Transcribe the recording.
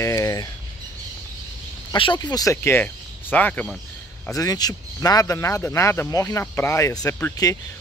Achar o que você quer, saca, mano? Às vezes a gente nada, nada, nada, morre na praia. É porque